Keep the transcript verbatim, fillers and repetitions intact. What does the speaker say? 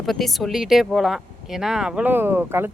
பற்றி சொல்லிக்கிட்டே போகலாம். ஏன்னா அவ்வளோ கழுத்து.